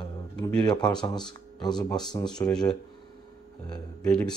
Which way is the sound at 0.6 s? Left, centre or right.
Centre.